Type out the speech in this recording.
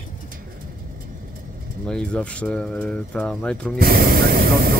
No i zawsze ta najtrudniejsza część lotu.